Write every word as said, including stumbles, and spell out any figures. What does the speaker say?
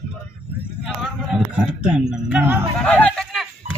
அதுக்கு அர்த்தம் என்னன்னா.